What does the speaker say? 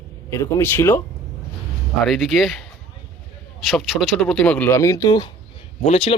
এরকমই ছিল। আর এইদিকে সব ছোট ছোট প্রতিমাগুলো আমি কিন্তু বলেছিলাম।